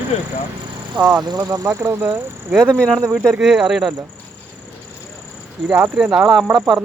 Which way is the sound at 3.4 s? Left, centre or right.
Centre.